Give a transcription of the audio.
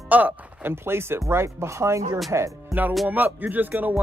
up and place it right behind your head. Now to warm up, you're just gonna want